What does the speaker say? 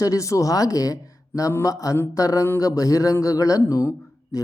ಹಾಗೆ ನಮ್ಮ ಅಂತರಂಗ ಬಹಿರಂಗಗಳನ್ನು.